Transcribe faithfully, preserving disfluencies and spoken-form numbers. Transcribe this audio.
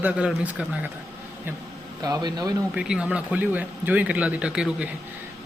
બધા colour mix કરી નાખ્યા હતા એમ. તો હવે નવે નવું પેકિંગ હમણાં ખોલ્યું હોય, જોઈએ કેટલા દી ટકેરું કે.